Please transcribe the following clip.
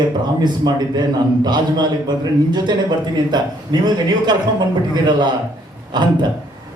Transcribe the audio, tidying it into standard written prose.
Promise ಮಾಡಿದ್ದೆ, ನಾನು ತಾಜ್ ಮಹಲಿಗೆ ಬಂದರೆ ನಿನ್ನ ಜೊತೆನೇ ಬರ್ತೀನಿ ಅಂತ, ನಿಮಗೆ ನೀವು ಕರ್ಕೊಂಡು ಬಂದ್ಬಿಟ್ಟಿದ್ದೀರಲ್ಲ ಅಂತ.